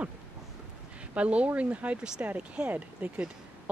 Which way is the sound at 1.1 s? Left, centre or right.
Right.